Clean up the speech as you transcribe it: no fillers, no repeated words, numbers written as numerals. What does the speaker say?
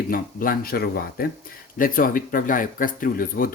Бланширувати. Для цього відправляю кастрюлю з водою.